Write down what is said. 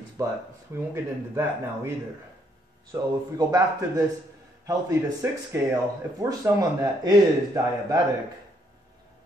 But we won't get into that now either. So if we go back to this healthy to sick scale, if we're someone that is diabetic,